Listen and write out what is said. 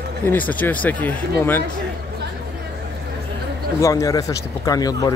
И мисля, че всеки момент главният рефер ще покани отбори.